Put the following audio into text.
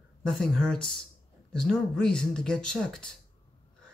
Nothing hurts. There's no reason to get checked.